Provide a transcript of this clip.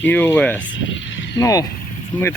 І овес. Ну, ми